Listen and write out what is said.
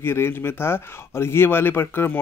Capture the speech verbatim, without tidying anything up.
की रेंज में था। और ये वाले पर्टिकुलर।